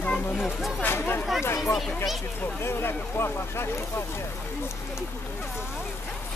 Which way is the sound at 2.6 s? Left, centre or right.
Left.